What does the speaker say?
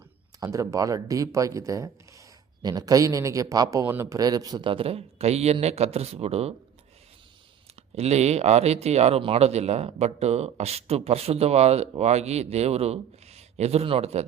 ಅಂದರೆ ಭಾಳ ಡೀಪಾಗಿದೆ. ನಿನ್ನ ಕೈ ನಿನಗೆ ಪಾಪವನ್ನು ಪ್ರೇರೇಪಿಸೋದಾದರೆ ಕೈಯನ್ನೇ ಕತ್ತರಿಸ್ಬಿಡು. ಇಲ್ಲಿ ಆ ರೀತಿ ಯಾರೂ ಮಾಡೋದಿಲ್ಲ. ಬಟ್ ಅಷ್ಟು ಪರಿಶುದ್ಧವಾಗಿ ದೇವರು ಎದುರು ನೋಡ್ತಾ.